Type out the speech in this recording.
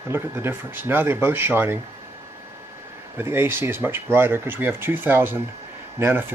And look at the difference. Now they're both shining, but the AC is much brighter because we have 2,000 nanofarad